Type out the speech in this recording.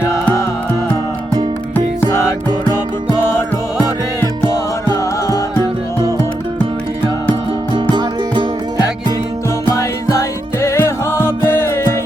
মিছা গৌরব করো রে পরার ধন লইয়া। একদিন তোমায় যাইতে হবে।